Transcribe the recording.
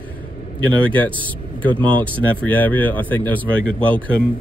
You know, it gets good marks in every area. I think there's a very good welcome.